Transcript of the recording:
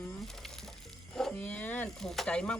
เนี่ยถูกใจมาก